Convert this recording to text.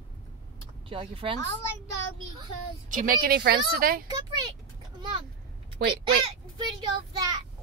Do you like your friends? I like dog because. Did you make any friends today? Capri, Mom. Wait, wait. That video of that.